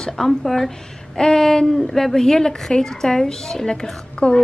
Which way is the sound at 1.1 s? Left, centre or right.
Centre.